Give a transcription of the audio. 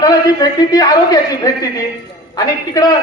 आपल्याला जी भेटते ती आरोग्याची भेटते ती आणि तिकडं.